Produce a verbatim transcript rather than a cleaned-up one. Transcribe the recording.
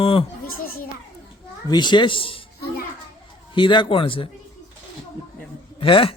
વિશેષ હીરા. વિશેષ હીરા. હીરા કોણ છે? હે?